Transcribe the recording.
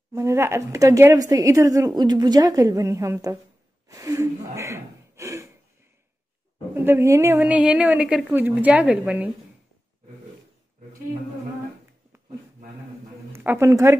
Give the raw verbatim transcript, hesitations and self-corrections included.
माने रात का ग्यारह बजे तक इधर उधर उजबुझा गइल बनी हम तब, मतलब हेने होने हेने होने करके उजबुझा गइल बनी। अपन घर।